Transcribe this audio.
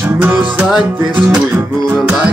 Moves like this, will you move it like?